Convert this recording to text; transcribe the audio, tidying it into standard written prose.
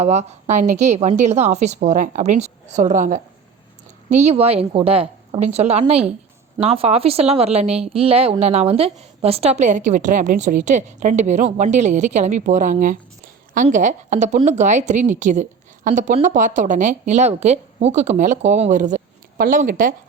வா, நான் இன்றைக்கி வண்டியில் தான் ஆஃபீஸ் போகிறேன் அப்படின்னு சொல்கிறாங்க. நீயும் வா என் கூட அப்படின்னு சொல்ல, அண்ணை நான் ஆஃபீஸெல்லாம் வரல, நீ இல்லை உன்னை நான் வந்து பஸ் ஸ்டாப்பில் இறக்கி விட்டுறேன் அப்படின்னு சொல்லிட்டு ரெண்டு பேரும் வண்டியில் ஏறி கிளம்பி போகிறாங்க. அங்கே அந்த பொண்ணு காயத்ரி நிற்கிது. அந்த பொண்ணை பார்த்த உடனே நிலாவுக்கு மூக்குக்கு மேலே கோபம் வருது. பல்லவங்கிட்ட.